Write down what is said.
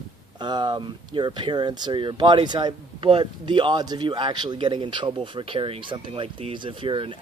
your appearance or your body type, but the odds of you actually getting in trouble for carrying something like these if you're an